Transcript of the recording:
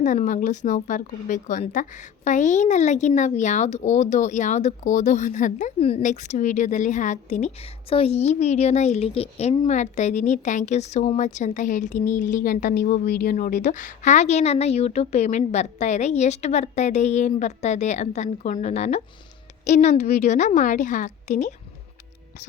ನನ್ನ ಮಗಳು snow park ಹೋಗಬೇಕು ಅಂತ. ಫೈನಲಾಗಿ ನಾವು ಯಾವುದು ಓದೋ, ಯಾವುದಕ್ಕೆ ಓದೋ ಅನ್ನೋದನ್ನ ನೆಕ್ಸ್ಟ್ ವೀಡಿಯೋದಲ್ಲಿ ಹಾಕ್ತೀನಿ. ಸೊ ಈ ವಿಡಿಯೋನ ಇಲ್ಲಿಗೆ ಎಂಡ್ ಮಾಡ್ತಾಯಿದ್ದೀನಿ. Thank you so much ಅಂತ ಹೇಳ್ತೀನಿ ಇಲ್ಲಿ ಗಂಟ ನೀವು ವೀಡಿಯೋ ನೋಡಿದ್ದು. ಹಾಗೆ ನನ್ನ ಯೂಟ್ಯೂಬ್ ಪೇಮೆಂಟ್ ಬರ್ತಾಯಿದೆ, ಎಷ್ಟು ಬರ್ತಾಯಿದೆ, ಏನು ಬರ್ತಾಯಿದೆ ಅಂತ ಅಂದ್ಕೊಂಡು ನಾನು ಇನ್ನೊಂದು ವೀಡಿಯೋನ ಮಾಡಿ ಹಾಕ್ತೀನಿ.